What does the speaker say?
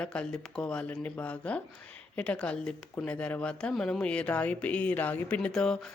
కలిపుకోవాలండి బాగా. ఇట్లా కలిపుకున్న తర్వాత మనము ఈ రాగి పిండితో.